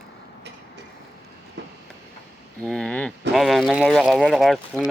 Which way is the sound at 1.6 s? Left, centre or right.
Right.